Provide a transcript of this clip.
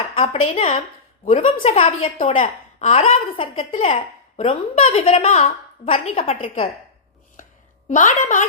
அப்படின்னு குருவம்ச காவியத்தோட 6வது சர்க்கத்துல ரொம்ப விவரமா வர்ணிக்கப்பட்டிருக்கு. மாட.